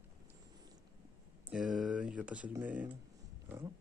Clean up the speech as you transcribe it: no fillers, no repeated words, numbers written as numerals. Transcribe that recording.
Il va pas s'allumer.